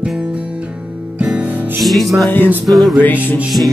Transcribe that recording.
She's my inspiration, she